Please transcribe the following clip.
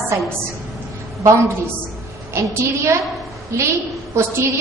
Sides, boundaries, anteriorly, posterior.